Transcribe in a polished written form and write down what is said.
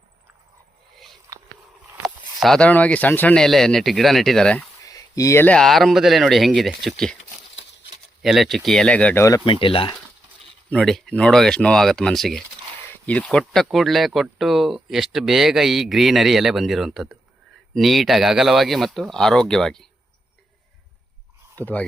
ಸಾಧಾರಣವಾಗಿ ಸಣ್ಣ ಸಣ್ಣ ಎಲೆ ನೆಟ್ಟು ಗಿಡ ನೆಟ್ಟಿದ್ದಾರೆ. ಈ ಎಲೆ ಆರಂಭದಲ್ಲೇ ನೋಡಿ ಹೆಂಗಿದೆ ಚುಕ್ಕಿ, ಎಲೆ ಚುಕ್ಕಿ, ಎಲೆಗೆ ಡೆವಲಪ್ಮೆಂಟ್ ಇಲ್ಲ ನೋಡಿ. ನೋಡುವಾಗ ಎಷ್ಟು ನೋವಾಗುತ್ತೆ ಮನಸ್ಸಿಗೆ. ಇದು ಕೊಟ್ಟ ಕೂಡಲೇ ಕೊಟ್ಟು ಎಷ್ಟು ಬೇಗ ಈ ಗ್ರೀನರಿ ಎಲೆ ಬಂದಿರುವಂಥದ್ದು, ನೀಟಾಗಿ ಅಗಲವಾಗಿ ಮತ್ತು ಆರೋಗ್ಯವಾಗಿ ಅದ್ಭುತವಾಗಿ.